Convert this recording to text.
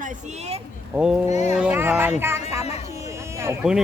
หน่อยสิ โอ้ โรงทาน บ้านกลางสามัคคี โอ้ พรุ่งนี้